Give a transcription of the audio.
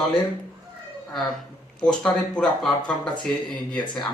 দলের পোস্টারে পুরো প্ল্যাটফর্মটা ছেয়ে গিয়েছে।